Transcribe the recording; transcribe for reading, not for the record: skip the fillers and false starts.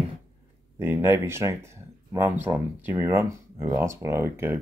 The Navy Strength rum from JimmyRum. Who else would I go